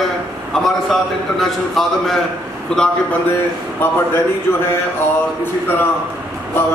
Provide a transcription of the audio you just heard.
हमारे साथ इंटरनेशनल खादम है, खुदा के बंदे पापा डैनी जो है, और इसी तरह।